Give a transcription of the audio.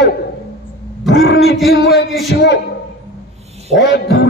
Durniti wngo ADC o. O.